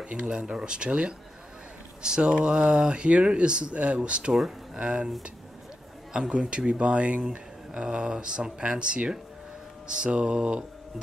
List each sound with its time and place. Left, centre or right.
0.0 s speech: right
4.3 s speech: centre
4.7 s speech: right
6.1 s speech: right